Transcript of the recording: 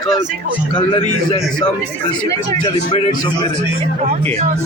Culinaries and some recipes which are embedded somewhere else. Okay.